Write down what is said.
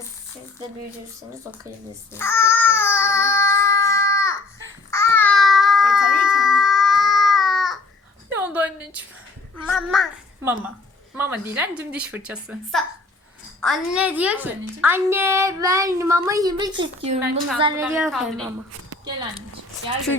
Siz de büyütürseniz okuyabilirsiniz. Tabii ki. Ne oldu anneciğim? Mama. Mama. Mama değil anneciğim, diş fırçası. Anne diyor ki Anneciğim. anne ben mama yemek istiyorum. Ben Bunu çantadan zannediyor ki kaldırayım. mama. Gel anneciğim. Gel.